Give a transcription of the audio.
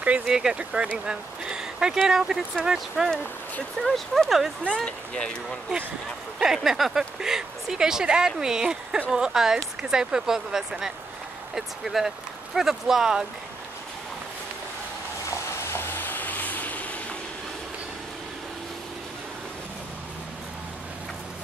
Crazy I kept recording them. I can't help it, it's so much fun. It's so much fun though, isn't it? Yeah, you're one of those snappers. I know. So you guys should add me. Well, us, because I put both of us in it. It's for the vlog.